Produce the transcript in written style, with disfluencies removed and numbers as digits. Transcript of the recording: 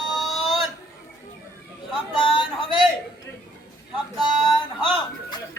সাবধান হবে, সাবধান হও।